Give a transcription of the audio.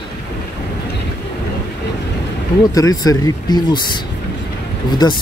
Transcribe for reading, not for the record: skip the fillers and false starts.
Вот рыцарь Репинус в